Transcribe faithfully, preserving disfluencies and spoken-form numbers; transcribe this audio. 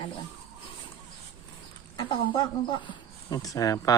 Apa kongko kongko? Siapa?